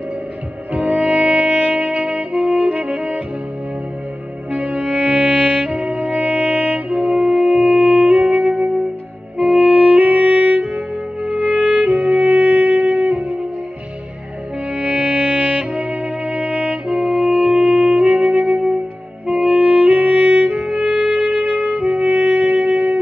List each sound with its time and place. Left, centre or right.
0.8 s saxophone: right
4.5 s music: right
6.9 s music: centre
7.7 s music: right
13.1 s music: right
14.7 s music: right
16.8 s music: centre
19.2 s saxophone: right
19.6 s music: right